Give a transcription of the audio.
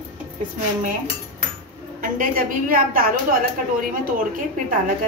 इसमें मैं अंडे जब भी आप डालो तो अलग कटोरी में तोड़ के फिर डाला करें।